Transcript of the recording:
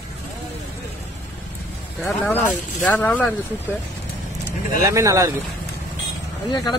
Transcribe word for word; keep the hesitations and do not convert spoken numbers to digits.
வேற லெவலாக வேற லெவலாக இருக்கு சூப்பு. எல்லாமே நல்லா இருக்கு. ஐயா கடை.